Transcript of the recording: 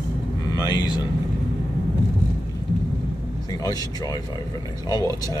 Amazing. I think I should drive over it next. I want to.